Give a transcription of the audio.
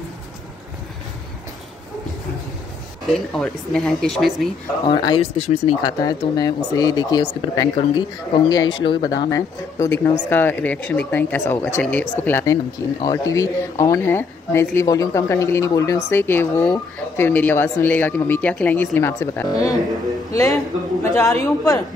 और इसमें है किशमिश भी, और आयुष किशमिश नहीं खाता है तो मैं उसे देखिए उसके ऊपर प्रैंक करूँगी, कहूँगी आयुष लो ये बादाम है, तो देखना उसका रिएक्शन देखता है कैसा होगा। चलिए उसको खिलाते हैं नमकीन। और टीवी ऑन है, मैं इसलिए वॉल्यूम कम करने के लिए नहीं बोल रही हूँ उससे कि वो फिर मेरी आवाज़ सुन लेगा कि मम्मी क्या खिलाएंगी, इसलिए मैं आपसे बता रही हूँ। ले मैं जा रही हूँ ऊपर।